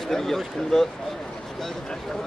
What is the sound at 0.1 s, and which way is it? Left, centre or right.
Speech, centre.